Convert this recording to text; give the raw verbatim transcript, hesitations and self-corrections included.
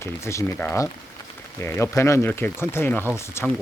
있으십니다. 예, 옆에는 이렇게 컨테이너 하우스 창고.